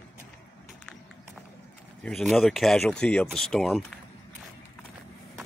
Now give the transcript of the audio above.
Here's another casualty of the storm.